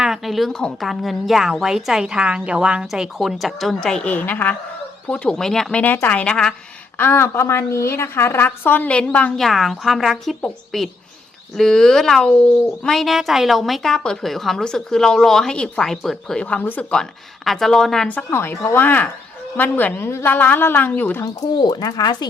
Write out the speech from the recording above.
ากในเรื่องของการเงินอย่าไว้ใจทาง อย่าวางใจคนจะจนใจเองนะคะ พูดถูกไหมเนี่ยไม่แน่ใจนะคะ ประมาณนี้นะคะ รักซ่อนเร้นบางอย่าง ความรักที่ปกปิด หรือเราไม่แน่ใจเราไม่กล้าเปิดเผยความรู้สึกคือเรารอให้อีกฝ่ายเปิดเผยความรู้สึกก่อน อาจจะรอนานสักหน่อย เพราะว่ามันเหมือนละล้าละลังอยู่ทั้งคู่นะคะสิ่ง